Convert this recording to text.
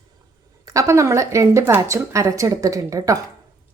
അപ്പം നമ്മൾ രണ്ട് ബാച്ചും അരച്ചെടുത്തിട്ടുണ്ട് കേട്ടോ.